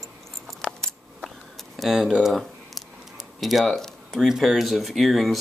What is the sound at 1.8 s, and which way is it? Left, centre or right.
Speech, centre.